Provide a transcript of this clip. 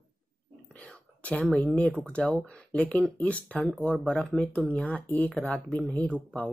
6 महीने रुक जाओ, लेकिन इस ठंड और बर्फ में तुम यहाँ एक रात भी नहीं रुक पाओ।